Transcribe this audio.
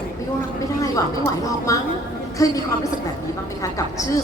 ไม่ว่าไม่ได้ว่ะไม่ไหวหรอกมั้ง เคยมีความรู้สึกแบบนี้บ้างไหมคะกับชื่อ